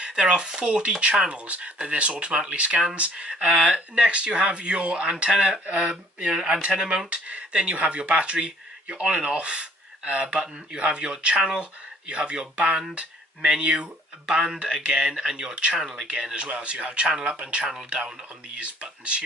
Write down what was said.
There are 40 channels that this automatically scans. Next you have your antenna, mount. Then you have your battery, your on and off button. You have your channel, you have your band, menu, band again, and your channel again as well. So you have channel up and channel down on these buttons here.